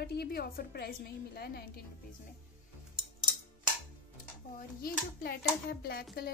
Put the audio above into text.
But ये भी offer price में ही मिला है 19 रुपीज़ में। और ये जो प्लेटर है ब्लैक कलर।